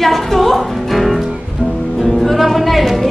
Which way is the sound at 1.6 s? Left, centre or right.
Left.